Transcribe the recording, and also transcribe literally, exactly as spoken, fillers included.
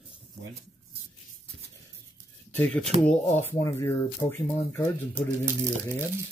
What? Take a tool off one of your Pokemon cards and put it into your hand.